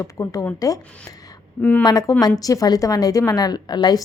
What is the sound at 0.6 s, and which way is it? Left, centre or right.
Speech, left.